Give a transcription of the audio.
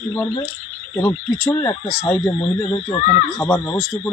পারবে এবং পিছনের একটা সাইডে মহিলাদেরকে ওখানে খাবার ব্যবস্থা করে।